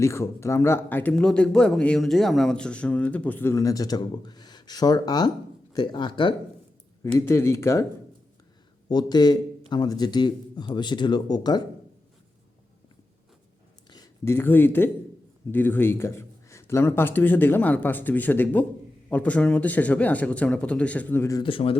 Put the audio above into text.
লিখো। তাহলে আমরা আইটেমগুলো দেখবো এবং এই অনুযায়ী আমরা আমাদের ছোটো সময়ের প্রস্তুতিগুলো নেওয়ার চেষ্টা করব। স্বর আ তে আকার, রিতে রিকার, ওতে আমাদের যেটি হবে সেটি হলো ওকার, দীর্ঘ ইতে দীর্ঘ ইকার। তাহলে আমরা পাঁচটি বিষয় দেখলাম, আর পাঁচটি বিষয় দেখব, অল্প সময়ের মধ্যে শেষ হবে। আশা করছি আমরা প্রথম থেকে শেষ পর্যন্ত ভিডিওটিতে সময় দেবো।